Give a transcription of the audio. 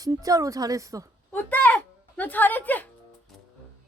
진짜로 잘했어. 어때? 나 잘했지?